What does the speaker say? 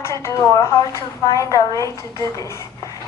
To do or how to find a way to do this.